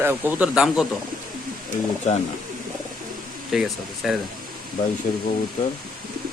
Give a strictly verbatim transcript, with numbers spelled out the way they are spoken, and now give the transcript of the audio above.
কবুতর দাম কত? এই যে চায়না। ঠিক আছে, ওকে ছেড়ে দেন। বাইশের কবুতর।